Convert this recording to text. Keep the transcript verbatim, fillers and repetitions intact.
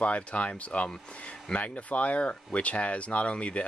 Five times um, magnifier, which has not only the